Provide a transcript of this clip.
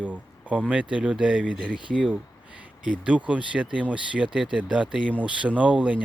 Омити людей від гріхів і Духом Святим освятити, дати їм усиновлення.